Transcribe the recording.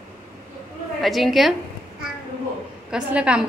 अजिंक्य, कसलं काम?